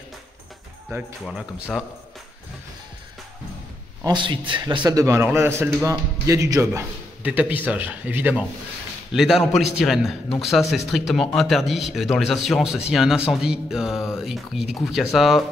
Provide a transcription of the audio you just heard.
Tac, voilà, comme ça. Ensuite, la salle de bain. Alors là, la salle de bain, il y a du job. Des tapissages, évidemment. Les dalles en polystyrène. Donc ça, c'est strictement interdit dans les assurances. S'il y a un incendie, ils découvrent qu'il y a ça.